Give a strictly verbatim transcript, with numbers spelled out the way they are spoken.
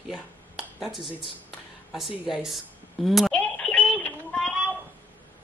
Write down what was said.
Yeah, that is it. I see you guys. It is.